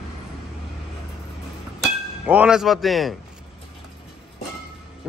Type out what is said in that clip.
おー、ナイスバッティング。